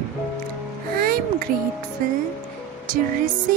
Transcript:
I am grateful to receive.